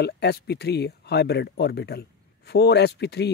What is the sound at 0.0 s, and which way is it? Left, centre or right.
Speech, left.